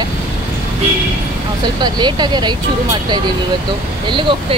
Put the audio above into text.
ನಾವು ಸ್ವಲ್ಪ ಲೇಟಾಗಿ ರೈಡ್ ಶುರು ಮಾಡ್ತಾ ಇದ್ದೀವಿ ಇವತ್ತು. ಎಲ್ಲಿಗೆ ಹೋಗ್ತಾ